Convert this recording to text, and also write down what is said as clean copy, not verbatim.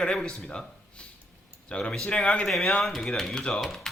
해보겠습니다. 자, 그러면 실행하게 되면 여기다 user.